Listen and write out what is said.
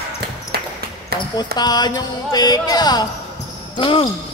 Pampustahan yung peke ah.